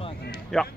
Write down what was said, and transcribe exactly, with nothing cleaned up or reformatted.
Ja.